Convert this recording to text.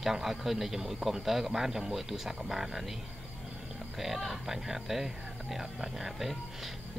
ចង់ឲ្យឃើញនៅជាមួយកុំព្យូទ័រក៏បានជាមួយទូរស័ព្ទក៏បានអានេះ។ OK អត់បញ្ហាទេ នេះអត់បញ្ហាទេ។